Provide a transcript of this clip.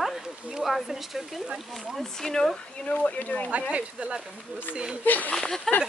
You are finished token. This, you know what you're doing here. I coach with 11. We'll see.